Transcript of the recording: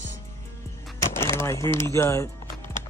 And right here we got.